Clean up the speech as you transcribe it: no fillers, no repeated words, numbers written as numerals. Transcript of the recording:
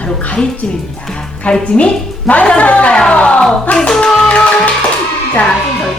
바로 가리찜입니다. 가리찜이 완성됐어요. 박수! 자,